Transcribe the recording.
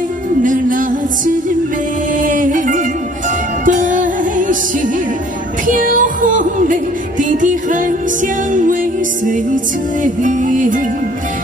了蜡姊妹，白雪飘红泪，滴滴寒香为谁醉？